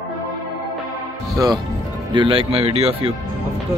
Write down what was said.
So, do you like my video of you? Of course.